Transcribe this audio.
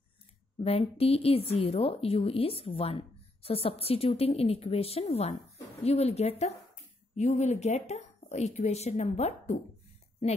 When t is 0, u is 1. So substituting in equation 1, you will get equation number 2. Next.